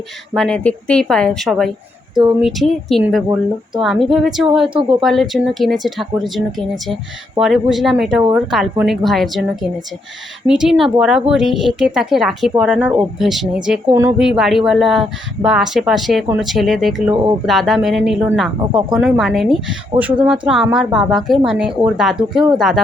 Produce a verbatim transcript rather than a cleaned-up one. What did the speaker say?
মানে দেখতেই পায় সবাই। তো মিঠি কিনবে বললো, তো আমি ভেবেছি ও হয়তো গোপালের জন্য কিনেছে, ঠাকুরের জন্য কিনেছে। পরে বুঝলাম এটা ওর কাল্পনিক ভাইয়ের জন্য কিনেছে। মিঠির না বরাবরই একে তাকে রাখি পরানোর অভ্যেস নেই, যে কোনো বি বাড়িওয়ালা বা আশেপাশে কোনো ছেলে দেখলো ও দাদা মেনে নিল না, ও কখনোই মানেনি। ও শুধুমাত্র আমার বাবাকে মানে ওর দাদুকেও দাদা।